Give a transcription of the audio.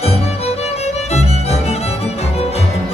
(no speech)